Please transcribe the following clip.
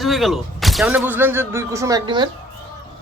হয়ে গেল। কেমনে বুঝলেন যে দুই কুসুম এক ডিমের?